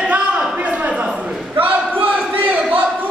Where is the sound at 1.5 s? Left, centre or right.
Right.